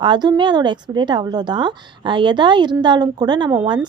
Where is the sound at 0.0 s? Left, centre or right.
Centre.